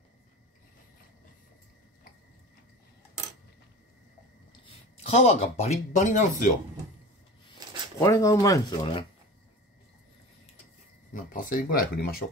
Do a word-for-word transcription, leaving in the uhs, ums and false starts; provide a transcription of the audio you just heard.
皮がバリッバリなんですよ。これがうまいんですよね。まあ、パセリぐらい振りましょう。